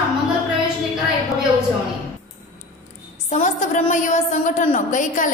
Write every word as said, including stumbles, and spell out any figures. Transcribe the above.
મંગલ પ્રવેશની કરાઈ ભવ્ય ઉજવણી. સમસ્ત બ્રહ્મ યુવા સંગઠનનો ગઈકાલે.